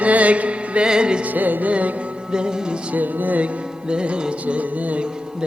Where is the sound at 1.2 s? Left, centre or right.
Right.